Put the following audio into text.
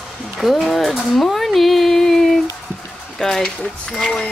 Good morning! Guys, it's snowing.